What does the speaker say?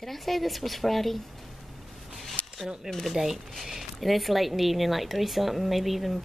Did I say this was Friday? I don't remember the date. And it's late in the evening, like 3 something, maybe even